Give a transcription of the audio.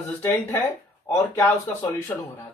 Consistent है और क्या उसका सॉल्यूशन हो रहा है।